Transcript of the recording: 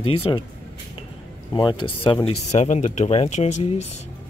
These are marked as 77, the Durant jerseys.